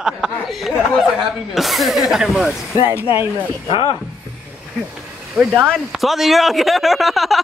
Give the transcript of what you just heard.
Who wants a Happy Meal? Very much. We're done. Swati, you're on camera.